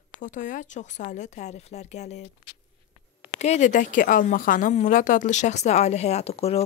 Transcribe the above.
Fotoya çoxsaylı təriflər gəlib. Qeyd edək ki, Alma xanım Murad adlı şəxslə ailə həyatı qurub.